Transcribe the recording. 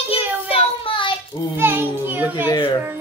Thank you so much. Ooh, thank you, look at there.